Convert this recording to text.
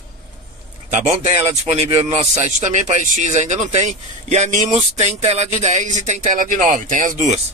Tá bom? Tem ela disponível no nosso site também, para X ainda não tem. E a Nimos tem tela de 10 e tem tela de 9, tem as duas.